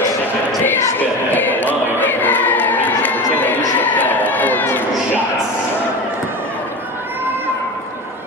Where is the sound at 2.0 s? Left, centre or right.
Left.